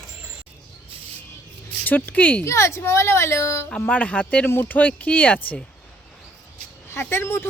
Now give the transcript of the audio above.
ছুটকি, কি হয়েছে মা, বলো বলো। আমার হাতের মুঠোয় কি আছে? হাতের মুঠো।